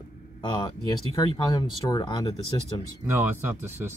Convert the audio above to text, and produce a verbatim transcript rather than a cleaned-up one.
Uh, the S D card, you probably have them stored onto the systems. No, it's not the system.